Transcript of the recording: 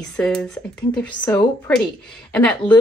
I think they're so pretty. And that little